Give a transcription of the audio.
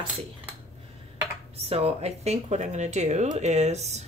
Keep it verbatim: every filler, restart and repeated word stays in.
So I think what I'm gonna do is